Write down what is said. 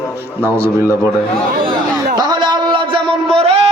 নাউজুবিল্লাহ পড়ে। তাহলে আল্লাহ যেমন বড়,